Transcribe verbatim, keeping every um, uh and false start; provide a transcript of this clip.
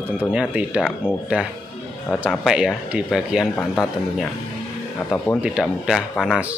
Tentunya tidak mudah capek ya di bagian pantat tentunya, ataupun tidak mudah panas.